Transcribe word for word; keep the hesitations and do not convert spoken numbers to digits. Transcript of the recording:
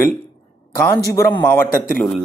காஞ்சிபுரம் மாவட்டத்தில் உள்ள.